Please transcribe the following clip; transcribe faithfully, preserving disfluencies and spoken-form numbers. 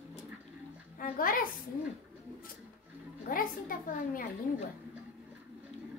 Agora sim. Agora sim tá falando minha língua.